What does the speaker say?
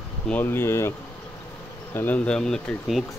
મોલીએ એક. એને એમ થાય અમને કંઈક મુક્ત.